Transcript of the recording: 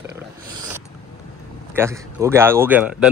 क्या हो गया? हो गया ना, डन।